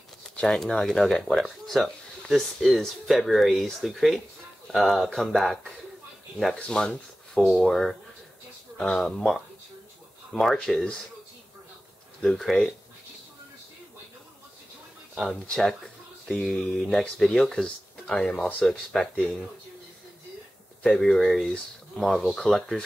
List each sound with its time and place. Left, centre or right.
0.4 s speech: centre
12.2 s speech: centre
15.3 s speech: centre
20.8 s speech: centre